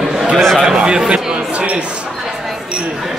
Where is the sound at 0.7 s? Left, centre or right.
Centre.